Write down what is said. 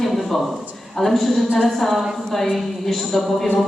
Wyborów. Ale myślę, że Teresa tutaj jeszcze dopowie, bo